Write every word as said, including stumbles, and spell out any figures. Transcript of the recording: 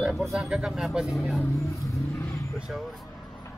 Porsan ka kami apa dinya.